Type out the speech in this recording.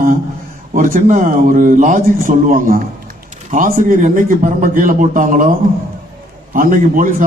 ஒரு சின்ன ஒரு லாஜிக் சொல்லுவாங்க. ஆசிரியர் என்னைக்கு பெரம்ப கீழே போட்டாங்களோ அன்னைக்கு போலீஸ்.